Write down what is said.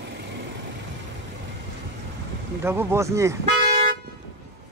ཌ་གུ་བོས་གཉིས།